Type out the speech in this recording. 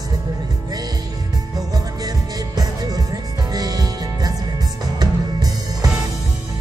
Slippery way. A woman gave birth to a prince today, a dazzling star.